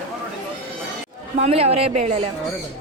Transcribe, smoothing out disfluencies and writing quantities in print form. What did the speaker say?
ಮಾಮೂಲಿ ಅವರೇ ಬೇಳೆಲೆ.